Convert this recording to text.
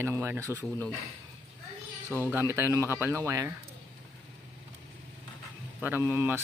Ng wire na susunog. So gamit tayo ng makapal na wire para mas